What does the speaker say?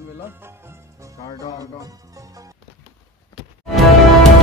Avelo. Kardom.